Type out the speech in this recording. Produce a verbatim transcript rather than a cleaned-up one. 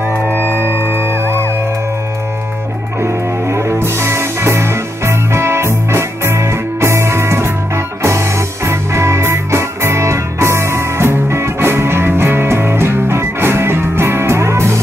(no speech)